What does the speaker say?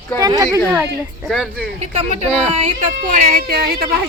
त्यांना बी घ्या वाटलं असतं. इथं मटण, इथं पोळ्या आहेत, इथं भाजी.